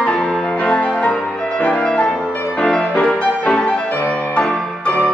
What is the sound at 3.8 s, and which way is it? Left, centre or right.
Music, left.